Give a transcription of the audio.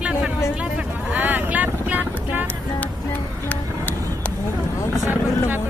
Clap, clap, clap, clap, clap, clap, clap.